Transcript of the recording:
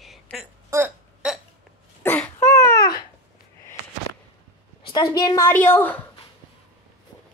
¡Ah! ¿Estás bien, Mario?